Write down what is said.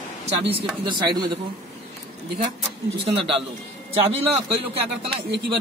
चाबी इसके इधर साइड में देखो, दिखा, उसके अंदर डाल दो चाबी ना। कई लोग क्या करते हैं ना, एक ही बार।